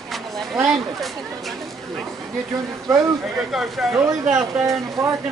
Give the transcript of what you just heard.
Landon, get you in the booth. Tori's out there in the parking.